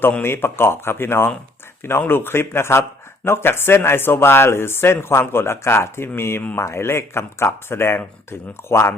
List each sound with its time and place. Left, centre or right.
0.2 s speech: left